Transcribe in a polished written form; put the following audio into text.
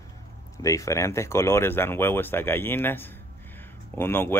De diferentes colores dan huevo estas gallinas. Unos huevos.